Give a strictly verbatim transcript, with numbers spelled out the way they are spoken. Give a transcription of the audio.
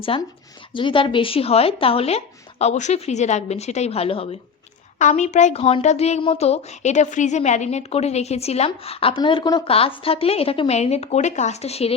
চান। যদি তার বেশি হয় তাহলে অবশ্যই ফ্রিজে রাখবেন, সেটাই ভালো হবে। আমি প্রায় ঘন্টা দুয়েক মতো এটা ফ্রিজে ম্যারিনেট করে রেখেছিলাম। আপনাদের কোনো কাজ থাকলে এটাকে ম্যারিনেট করে কাজটা সেরে।